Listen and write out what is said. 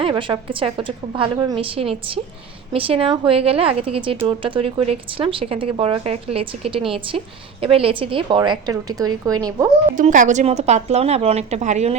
এবার সব কিছু একত্রে খুব ভালোভাবে মিশিয়ে নিচ্ছি। মিশিয়ে নেওয়া হয়ে গেলে আগে থেকে যে ডোটা তৈরি করে রেখেছিলাম সেখান থেকে বড় আকারে একটা লেচি কেটে নিয়েছি। এবার লেচি দিয়ে বড় একটা রুটি তৈরি করে নিব। একদম কাগজের মতো পাতলাও না, আবার অনেকটা ভারীও না।